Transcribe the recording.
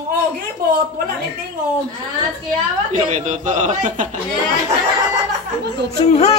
Oh, gibot, wala ni tingog. Ah, kiyawa. Iyo kay Toto. Sungha.